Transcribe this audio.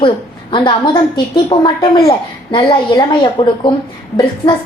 அந்த அமுதம் தித்திப்பு மட்டும் இல்லை, நல்லா இளமையை கொடுக்கும், பிரிஸ்னஸ்.